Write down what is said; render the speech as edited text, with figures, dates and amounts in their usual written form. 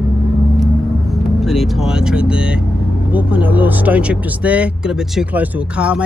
Plenty of tyre tread there. We'll put a little stone chip just there. Got a bit too close to a car.